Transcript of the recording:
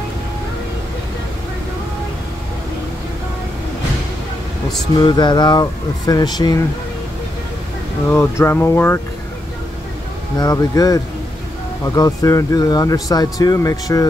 We'll smooth that out, the finishing, a little Dremmel work, and that'll be good. I'll go through and do the underside too, make sure